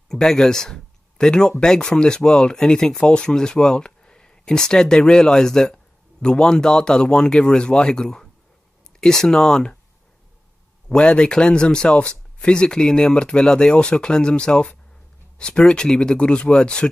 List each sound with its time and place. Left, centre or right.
0.1 s speech: centre
10.9 s speech: centre